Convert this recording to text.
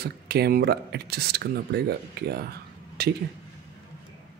Camera adjust करना पड़ेगा क्या, ठीक है।